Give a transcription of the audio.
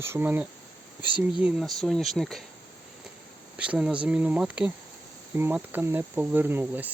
Що в мене в сім'ї на соняшник пішли на заміну матки, і матка не повернулась.